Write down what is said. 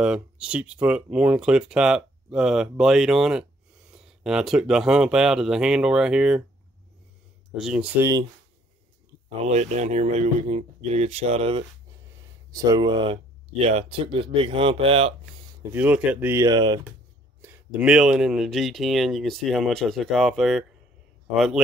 Sheep's foot Wharncliffe type blade on it. And I took the hump out of the handle right here. As you can see, I'll lay it down here. Maybe we can get a good shot of it. So, yeah, took this big hump out. If you look at the milling in the G10, you can see how much I took off there. I